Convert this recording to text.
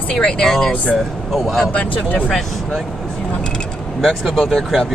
See right there, there's a bunch of different. Yeah. Mexico built their crappy.